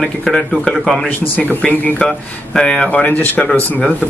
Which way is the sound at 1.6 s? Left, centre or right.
Centre.